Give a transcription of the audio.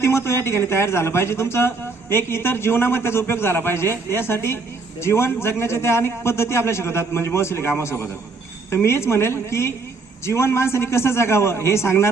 व्यक्तिमत्व या ठिकाणी तयार झालं पाहिजे, तुमचं एक इतर जीवनामध्ये त्याचा उपयोग झाला पाहिजे. यासाठी जीवन जगण्याच्या त्या अनेक पद्धती आपल्याला शिकवतात, म्हणजे मोस्टली कामासोबतच. तर मी हेच म्हणेल की जीवन माणसाने कसं जगावं हे सांगणार.